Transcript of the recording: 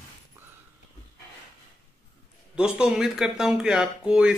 दोस्तों उम्मीद करता हूं कि आपको ये